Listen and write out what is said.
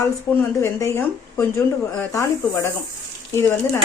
1/4 spoon வந்து வெந்தயம், கொஞ்சோண்டு தாளிப்பு வடகம். இது வந்து நான்